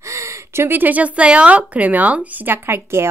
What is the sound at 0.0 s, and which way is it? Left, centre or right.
A woman's voice, right.